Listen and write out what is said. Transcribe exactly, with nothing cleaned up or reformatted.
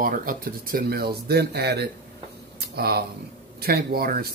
Water up to the ten mils, then added um, tank water instead.